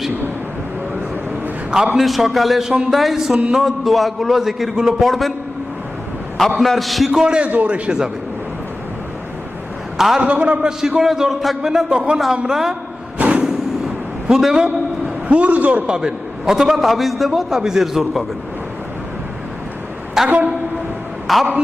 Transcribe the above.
আপনি সকালে সন্ধ্যায় সুন্নত দোয়াগুলো জিকিরগুলো পড়বেন, আপনার শিকড়ে জোর এসে যাবে। আর যখন আপনার শিকড়ে জোর থাকবে না, তখন আমরা ফু দেব, ফুর জোর পাবেন, অথবা তাবিজ দেব, তাবিজের জোর পাবেন। এখন আপনি।